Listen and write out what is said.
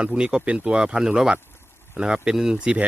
วันพรุ่งนี้ก็เป็นตัว1,100 วัตต์นะครับเป็น4แผง